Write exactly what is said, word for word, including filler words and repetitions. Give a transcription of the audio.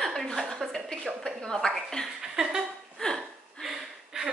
I'm like, I was gonna pick you up and put you in my pocket.